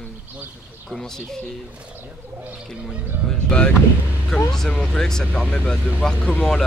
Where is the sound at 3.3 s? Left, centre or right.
Centre.